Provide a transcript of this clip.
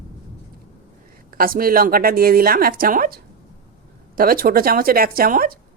কাশ্মীরি লঙ্কাটা দিয়ে দিলাম 1 চামচ, তবে ছোটো চামচের 1 চামচ।